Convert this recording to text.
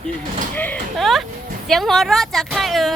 เสียงหัวเราะจากใครเอ่